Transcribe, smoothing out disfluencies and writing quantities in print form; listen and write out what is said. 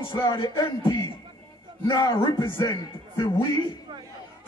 Councillor, the MP, now represent fi we.